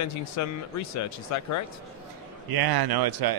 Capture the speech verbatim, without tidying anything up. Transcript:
Presenting some research, is that correct? Yeah, no, it's uh,